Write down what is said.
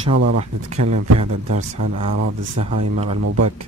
شاء الله راح نتكلم في هذا الدرس عن أعراض الزهايمر المبكر.